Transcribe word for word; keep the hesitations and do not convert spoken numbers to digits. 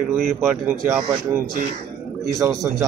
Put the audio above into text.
ఈ పార్టీ నుంచి, ఆ పార్టీ నుంచి, ఈ సంస్థ నుంచి.